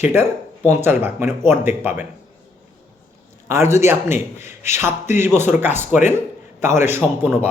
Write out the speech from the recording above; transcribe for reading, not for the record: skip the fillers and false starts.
সেটার 50 ভাগ, মানে অর্ধেক পাবেন। আর যদি আপনি 37 বছর কাজ করেন তাহলে সম্পূর্ণ পাবেন।